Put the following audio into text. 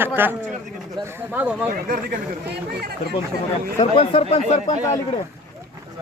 शकता. सरपंच, सरपंच, सरपंच अलीकडे.